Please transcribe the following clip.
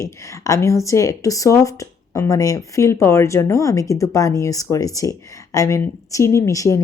আমি হচ্ছে একটু সফট মানে ফিল পাওয়ার জন্য আমি কিন্তু পানি ইউজ করেছি, I mean চিনি মিশিয়ে।